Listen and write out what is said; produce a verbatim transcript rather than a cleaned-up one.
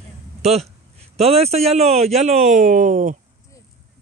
Todo, todo esto ya lo, ya lo...